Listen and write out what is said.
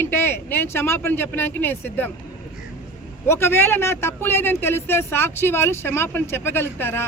అంటే నేను క్షమాపణ చెప్పడానికి నేను సిద్ధం. ఒకవేళ నా తప్పు లేదని తెలిస్తే సాక్షి వాళ్ళు క్షమాపణ చెప్పగలుగుతారా?